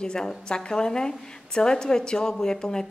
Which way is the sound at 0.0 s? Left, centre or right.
Centre.